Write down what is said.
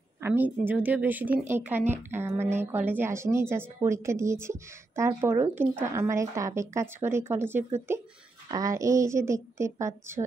আমি যদিও বেশি দিন এখানে মানে কলেজে আসিনি, জাস্ট পরীক্ষা দিয়েছি, তারপরেও কিন্তু আমার একটা আবেগ কাজ করে কলেজের প্রতি। আর এই যে দেখতে পাচ্ছ।